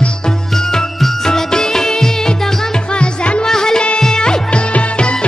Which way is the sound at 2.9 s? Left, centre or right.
Left.